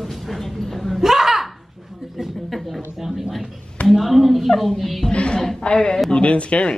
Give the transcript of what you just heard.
And not in an evil way, just like You didn't scare me.